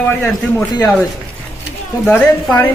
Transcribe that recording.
વાળી એનાથી મોટી આવે છે. તો દરેક પાણી.